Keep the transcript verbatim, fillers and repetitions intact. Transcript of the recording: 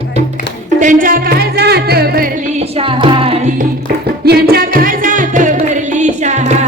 त्यांच्या काळजात भरली शहाळी, यांच्या काळजात भरली शहाळी.